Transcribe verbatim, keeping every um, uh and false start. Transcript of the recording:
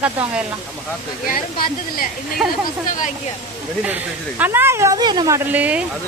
கத்துவாங்க எல்லாம். யாரும் பார்த்தது இல்ல, இன்னைக்கு தான் ஃபர்ஸ்டா வாங்கியா. வெளியில எடுத்து வச்சிருக்கு. அண்ணா, அது என்ன மாடலு? அது.